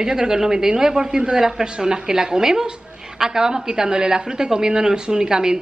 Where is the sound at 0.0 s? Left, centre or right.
Right.